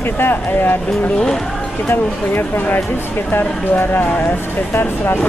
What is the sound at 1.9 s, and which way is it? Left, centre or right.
Speech, left.